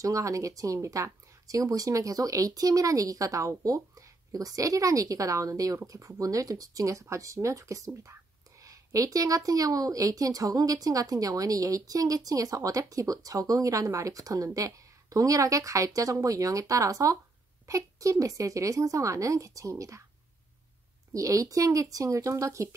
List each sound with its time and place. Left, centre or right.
0.0 s a woman's voice: right
21.1 s a woman's voice: right